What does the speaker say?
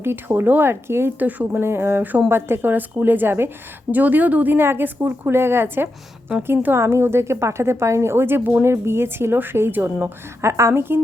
হলো আর কি। এই তো মানে সোমবার থেকে ওরা স্কুলে যাবে, যদিও দুদিন আগে স্কুল খুলে গেছে, কিন্তু আমি ওদেরকে পাঠাতে পারিনি, ওই যে বোনের বিয়ে ছিল সেই জন্য। আর আমি কিন্তু